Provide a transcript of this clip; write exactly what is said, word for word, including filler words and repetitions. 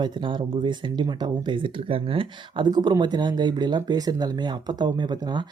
பார்த்தீங்கன்னா ரொம்பவே சென்டிமெண்ட்டாகவும் பேசிகிட்டு இருக்காங்க. அதுக்கப்புறம் பார்த்தீங்கன்னா இங்கே இப்படியெல்லாம் பேசியிருந்தாலுமே அப்பத்தாவுமே பார்த்தீங்கன்னா.